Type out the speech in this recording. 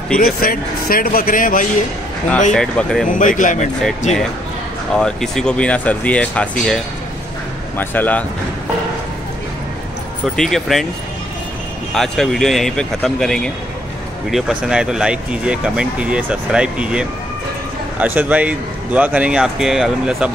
पूरे सेट बकरे हैं भाई ये। हाँ, सेट बकरे मुंबई क्लाइमेट सेट में है। और किसी को भी ना सर्दी है, खांसी है, माशाल्लाह। तो ठीक है फ्रेंड्स, आज का वीडियो यहीं पे ख़त्म करेंगे। वीडियो पसंद आए तो लाइक कीजिए, कमेंट कीजिए, सब्सक्राइब कीजिए। अरशद भाई दुआ करेंगे आपके, अल्हम्दुलिल्लाह सब।